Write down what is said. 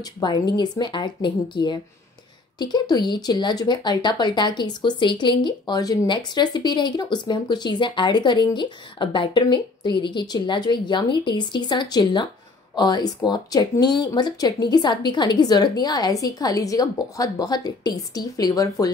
कुछ बाइंडिंग इसमें ऐड नहीं की है, ठीक है। तो ये चिल्ला जो है अल्टा पलटा के इसको सेक लेंगे और जो नेक्स्ट रेसिपी रहेगी ना उसमें हम कुछ चीज़ें ऐड करेंगे बैटर में। तो ये देखिए चिल्ला जो है यमी टेस्टी सा चिल्ला, और इसको आप चटनी, मतलब चटनी के साथ भी खाने की ज़रूरत नहीं है, ऐसे ही खा लीजिएगा, बहुत बहुत टेस्टी फ्लेवरफुल।